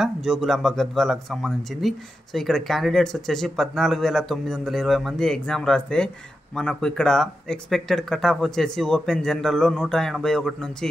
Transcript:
జోగులాంబ గద్వాలకు సంబంధించింది. సో ఇక్కడ క్యాండిడేట్స్ వచ్చేసి 14,920 మంది ఎగ్జామ్ రాస్తే మనకు ఇక్కడ expected cut off వచ్చేసి ఓపెన్ జనరల్లో 181 నుంచి.